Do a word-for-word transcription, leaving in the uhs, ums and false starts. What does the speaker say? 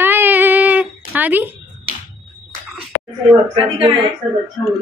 आदि। आदि कहाँ है?